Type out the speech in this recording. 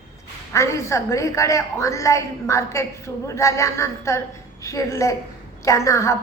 आणि सगळीकडे online market सुरू झाल्यानंतर शिरले त्यांना हा.